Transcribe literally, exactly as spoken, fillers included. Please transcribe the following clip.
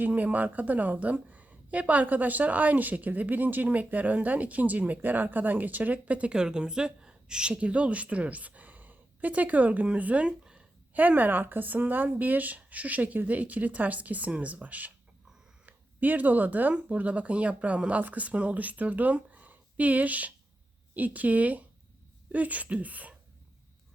İlmeğimi arkadan aldım. Hep arkadaşlar aynı şekilde birinci ilmekler önden, ikinci ilmekler arkadan geçerek petek örgümüzü şu şekilde oluşturuyoruz. Petek örgümüzün hemen arkasından bir şu şekilde ikili ters kesimimiz var. Bir doladım. Burada bakın yaprağımın alt kısmını oluşturdum. Bir, iki, üç düz.